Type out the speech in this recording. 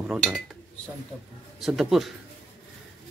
Rautahat? Santapur. Santapur.